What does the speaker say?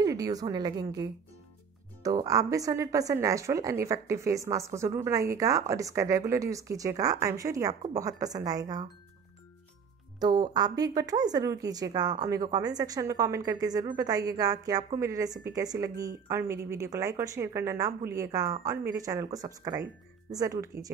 Reduce होने लगेंगे। तो आप भी 100% natural and effective face mask को ज़रूर बनाइएगा और इसका रेगुलर यूज़ कीजिएगा। I am sure ये आपको बहुत पसंद आएगा। तो आप भी एक बार ट्राई ज़रूर कीजिएगा और मेरे को कमेंट सेक्शन में कमेंट करके ज़रूर बताइएगा कि आपको मेरी रेसिपी कैसी लगी और मेरी वीडियो को लाइक और शेयर करना ना भूलिएगा और मेरे चैनल को सब्सक्राइब ज़रूर कीजिएगा।